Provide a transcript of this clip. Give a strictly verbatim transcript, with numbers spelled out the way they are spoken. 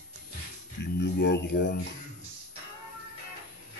Gegenüber Gronkh.